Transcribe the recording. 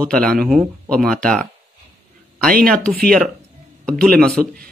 তাআলা আনহু ওয়া মাতা। আইনা তুফিয়ার আব্দুল্লাহ মাসউদ?